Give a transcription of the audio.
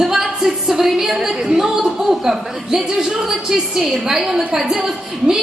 20 современных ноутбуков для дежурных частей районных отделов.